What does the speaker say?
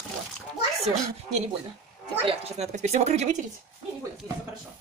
Вот. Все. Не, не больно. Все в порядке. Сейчас надо теперь все в округе вытереть. Не, не больно, все хорошо.